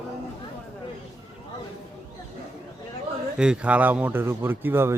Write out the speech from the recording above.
এই খাড়া মোটের উপর কিভাবে।